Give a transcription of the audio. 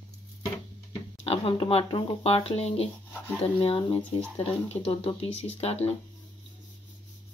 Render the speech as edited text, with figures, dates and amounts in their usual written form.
अब हम टमाटरों को काट लेंगे दरमियान में से, इस तरह इनके दो दो पीसीस कर लें।